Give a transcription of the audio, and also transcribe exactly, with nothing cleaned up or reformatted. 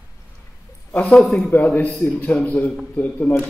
I started thinking about this in terms of the, the notion.